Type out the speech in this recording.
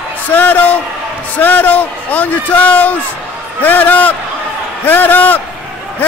Settle, settle, on your toes. Head up, head up.